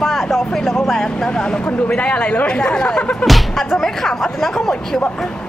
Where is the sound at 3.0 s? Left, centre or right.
Left.